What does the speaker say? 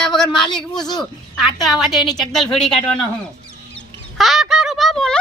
વગર માલિક હું છું. આ તો આવા દે, એની ચકદલ ફેડી કાઢવાનો હું. હા કારુબા, બોલો.